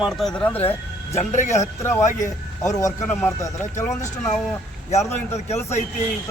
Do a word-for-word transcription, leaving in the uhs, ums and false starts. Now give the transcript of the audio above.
ಮಾಡ್ತಾ ಇದ್ದಾರೆ ಅಂದರೆ ಜನರಿಗೆ ಹತ್ತಿರವಾಗಿ ಅವರು ವರ್ಕನ್ನು ಮಾಡ್ತಾ ಇದ್ದಾರೆ. ಕೆಲವೊಂದಿಷ್ಟು ನಾವು ಯಾರ್ದೋ ಇಂಥದ್ದು ಕೆಲಸ ಐತಿ. ಇಂಥ.